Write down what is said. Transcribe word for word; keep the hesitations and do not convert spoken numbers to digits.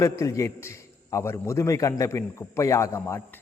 ஏற்றி அவர் முதுமை கண்டபின் குப்பையாக மாற்றி.